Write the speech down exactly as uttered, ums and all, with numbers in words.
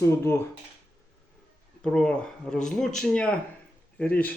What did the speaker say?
Суду про розлучення. Річ.